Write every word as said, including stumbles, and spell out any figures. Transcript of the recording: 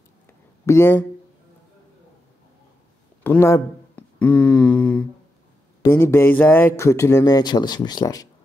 Bir de bunlar hmm, beni Beyza'ya kötülemeye çalışmışlar.